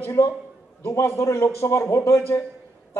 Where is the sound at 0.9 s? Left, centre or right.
Left.